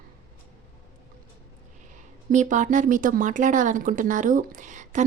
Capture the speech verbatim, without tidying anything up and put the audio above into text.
మీ partner మీతో మాట్లాడాలనుకుంటున్నారు. తన.